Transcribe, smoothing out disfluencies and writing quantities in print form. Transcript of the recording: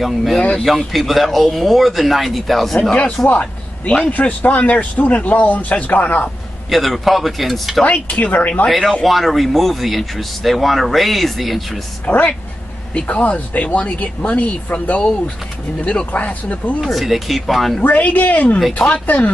Young men, young people that owe more than $90,000. And guess what? The interest on their student loans has gone up. Yeah, the Republicans don't. Thank you very much. They don't want to remove the interest. They want to raise the interest. Correct. Because they want to get money from those in the middle class and the poor. See, they keep on. Reagan taught them.